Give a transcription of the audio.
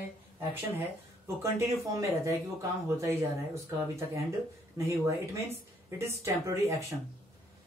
Action है वो continue form में रहता है कि वो काम होता ही जा रहा है, उसका अभी तक एंड नहीं हुआ है। It means it is temporary action.